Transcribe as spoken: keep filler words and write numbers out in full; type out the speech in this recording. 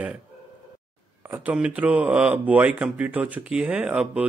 है। तो मित्रों, बुआई कंप्लीट हो चुकी है। अब।